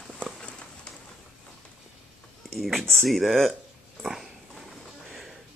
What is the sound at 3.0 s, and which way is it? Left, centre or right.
Speech, centre.